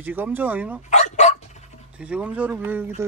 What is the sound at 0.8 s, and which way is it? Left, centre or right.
Dog, centre.